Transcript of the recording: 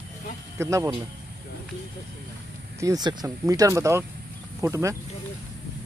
कितना बोल रहे? 3 सेक्शन। मीटर में बताओ, फुट में।